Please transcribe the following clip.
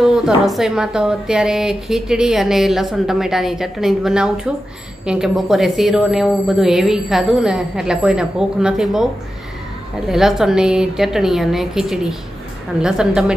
તો રસોઈમાં તો અત્યારે ખીચડી અને લસણ ટમેટાની ચટણી જ બનાવું છું, કેમ કે બપોરે શીરો ને એવું બધું હેવી ખાધું ને એટલે કોઈને ભૂખ નથી બહુ. એટલે લસણની ચટણી અને ખીચડી અને લસણ ટમેટા.